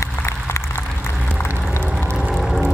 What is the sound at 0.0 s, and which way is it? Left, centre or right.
Applause, left.